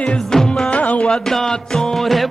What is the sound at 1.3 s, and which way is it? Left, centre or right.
Music, centre.